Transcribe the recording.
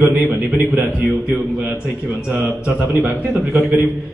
गर्ने भन्ने पनि कुरा थियो। त्यो चाहिँ के भन्छ, चर्चा पनि भएको थियो। तपाईँले करिब करिब।